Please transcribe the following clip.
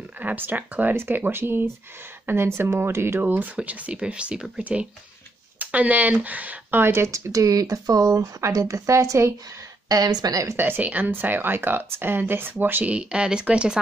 Abstract kaleidoscope washies, and then some more doodles, which are super, super pretty. And then I did do the full, I did the 30, spent over 30, and so I got this washi, this glitter